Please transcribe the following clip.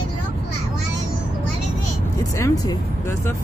It look like? What is it? It's empty. There's stuff.